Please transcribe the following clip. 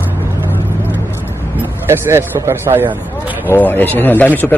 SS Super Saiyan. Oh, SS. Ang dami Super.